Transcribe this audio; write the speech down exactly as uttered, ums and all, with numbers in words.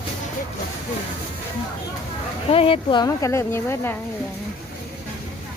เฮ้ยเฮ็ดปัวมันก็เริ่มเยอะเบิดแล้วเหลือง.